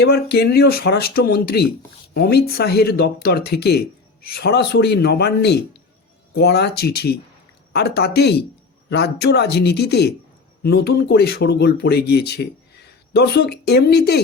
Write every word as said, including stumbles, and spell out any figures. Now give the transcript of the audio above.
এবার কেন্দ্রীয় স্বরাষ্ট্রমন্ত্রী অমিত শাহের দপ্তর থেকে সরাসরি নবান্নে কড়া চিঠি, আর তাতেই রাজ্য রাজনীতিতে নতুন করে শোরগোল পড়ে গিয়েছে। দর্শক, এমনিতেই।